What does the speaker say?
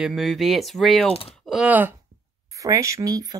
A movie, it's real. Ugh. Fresh meat for